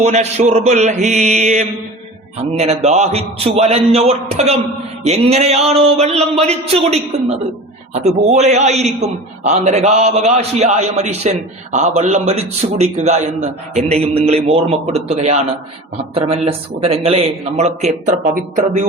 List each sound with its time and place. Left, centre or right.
0.0 s a man's voice: right